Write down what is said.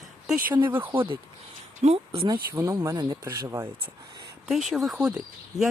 Те, що не виходить, ну, значить, воно в мене не приживається. Те, що виходить, я